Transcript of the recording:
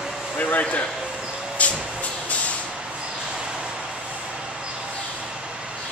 Wait right there.